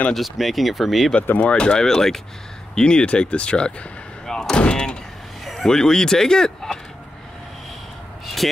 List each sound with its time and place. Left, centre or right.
0.1 s speech: centre
1.4 s speech: left
4.3 s gunshot: centre
4.6 s door: left
5.4 s vehicle: centre
5.7 s speech: centre